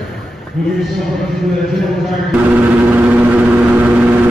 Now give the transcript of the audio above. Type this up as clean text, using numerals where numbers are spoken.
Move yourself up to the Jones.